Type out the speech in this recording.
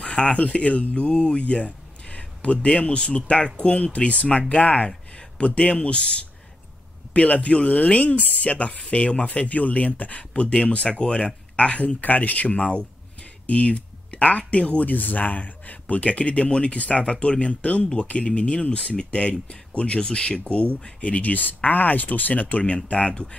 Aleluia! Podemos lutar contra, esmagar, podemos, pela violência da fé, uma fé violenta, podemos agora arrancar este mal e aterrorizar, porque aquele demônio que estava atormentando aquele menino no cemitério, quando Jesus chegou, ele diz: ah, estou sendo atormentado.